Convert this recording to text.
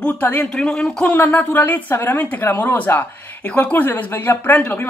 Butta dentro con una naturalezza veramente clamorosa e qualcuno si deve svegliare a prenderlo prima.